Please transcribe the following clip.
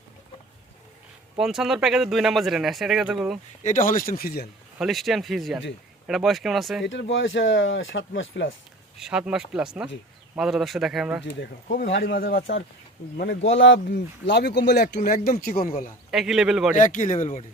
55 প্যাকেজের 2 নাম্বার যেটা নিয়ে আসছে, এটা কত গরু? এটা হলস্টেইন ফ্রিজিয়ান। Holstein Friesian. জি। এটা বয়স কেমন আছে? এটার বয়স 7 মাস প্লাস। 7 মাস প্লাস না? জি। মাদার দর্শক দেখাই আমরা। জি দেখো, খুবই ভারী মাজার বাচ্চা, আর মানে গলা লাভি কম্বল একটু না, একদম চিকন গলা। একই লেভেল বডি। একই লেভেল বডি।